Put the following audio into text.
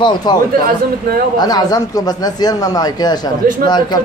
ادفعوا. وانت اللي عزمتنا يابا. أنا عزمتكم بس ناسيان ما معي كاش أنا. طب ليش ما؟